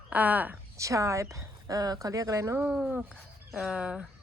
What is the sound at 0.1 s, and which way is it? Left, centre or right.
Speech, centre.